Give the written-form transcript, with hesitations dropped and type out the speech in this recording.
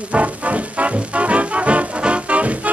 (no speech)